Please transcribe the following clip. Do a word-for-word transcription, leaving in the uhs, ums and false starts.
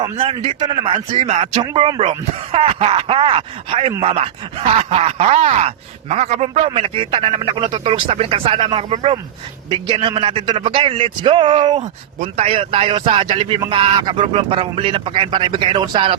Nandito na naman si Machong Brom Brom. Ha ha ha! Hi mama! Ha ha ha! Mga kabrom-brom, may nakita na naman ako natutulog sa tabi ng kalsada, mga kabrom-brom. Bigyan naman natin ito ng pagkain. Let's go! Punta tayo, tayo sa Jollibee, mga kabrom-brom, para bumili ng pagkain para ibigay doon sa.